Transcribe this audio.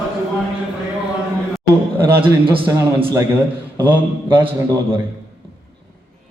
രാജിന് interest എന്നാണ് മനസ്സിലാക്കിയത്. അപ്പം രാജ്, രണ്ട് വാക്ക് പറയും.